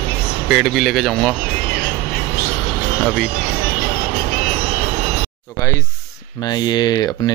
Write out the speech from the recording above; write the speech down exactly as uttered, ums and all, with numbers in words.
पेड़ भी लेके जाऊंगा अभी। तो गाइस मैं ये अपने।